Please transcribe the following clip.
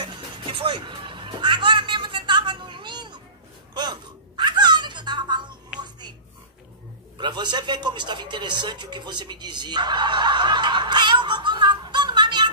Que foi? Agora mesmo você tava dormindo? Quando? Agora que eu tava falando com você. Pra você ver como estava interessante o que você me dizia. Eu vou contar tudo pra minha.